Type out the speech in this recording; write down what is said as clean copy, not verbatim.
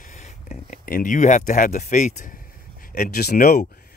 And you have to have the faith and just know.